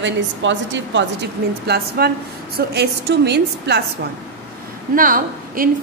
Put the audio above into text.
Is positive, positive means plus 1, so S2 means plus 1. Now in